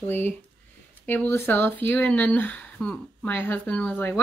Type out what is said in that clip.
Able to sell a few, and then my husband was like,